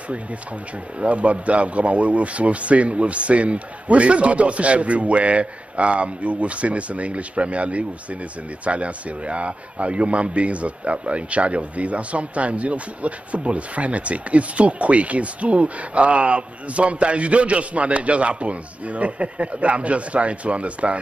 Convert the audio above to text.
In this country. But come on, we've seen this good almost everywhere. We've seen this in the English Premier League. We've seen this in the Italian Serie A. Human beings are in charge of this, and sometimes, you know, football is frenetic. It's too quick. It's too. Sometimes you don't just know, and it just happens. You know, I'm just trying to understand.